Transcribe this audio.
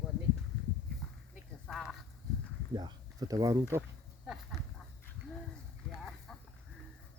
Niks. Ja, voor de warm toch? Ja.